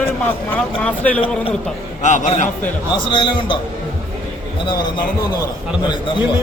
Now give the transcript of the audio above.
Mass dialogue പറഞ്ഞ് നിർത്താം. ആ, പറഞ്ഞോ. Mass dialogue. Mass dialogue ഉണ്ടോ? എന്നാ പറ, നടന്നു വന്ന് പറ. നടന്നു. നടന്നു.